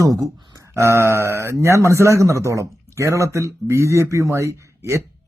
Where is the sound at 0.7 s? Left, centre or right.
Right.